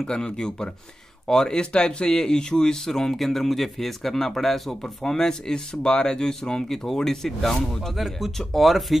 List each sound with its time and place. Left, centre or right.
0.0 s speech: centre
1.6 s speech: left; by 8.9 s centre